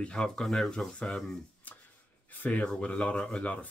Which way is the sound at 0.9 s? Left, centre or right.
Left.